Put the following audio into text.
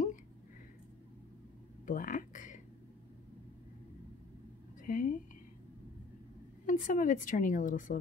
Black. Okay. And some of it's turning a little silver.